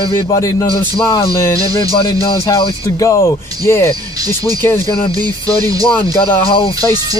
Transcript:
Everybody knows I'm smiling. Everybody knows how it's to go. Yeah, this weekend's gonna be 31. Got a whole face full.